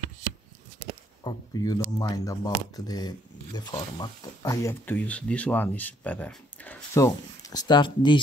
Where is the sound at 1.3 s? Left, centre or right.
Centre.